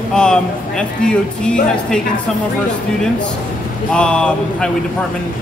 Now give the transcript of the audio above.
FDOT has taken some of our students. Highway Department